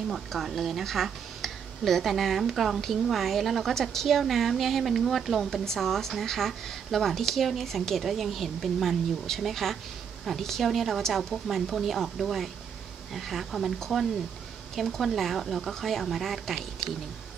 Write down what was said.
หมดก่อนเลยนะคะ เหลือแต่น้ำกรองทิ้งไว้ แล้วเราก็จะเคี่ยวน้ำเนี่ยให้มันงวดลงเป็นซอสนะคะ ระหว่างที่เคี่ยวเนี่ยสังเกตว่ายังเห็นเป็นมันอยู่ใช่ไหมคะ ระหว่างที่เคี่ยวเนี่ยเราก็จะเอาพวกมันพวกนี้ออกด้วย นะคะ พอมันข้นเข้มข้นแล้วเราก็ค่อยเอามาราดไก่อีกทีหนึ่ง